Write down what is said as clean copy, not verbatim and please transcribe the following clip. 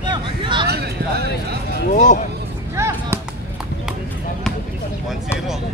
Oh. 1-0.